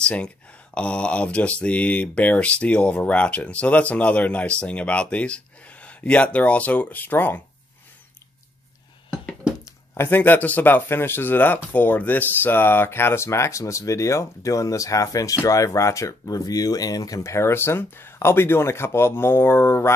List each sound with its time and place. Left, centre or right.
0.0 s speech: centre
9.9 s speech: left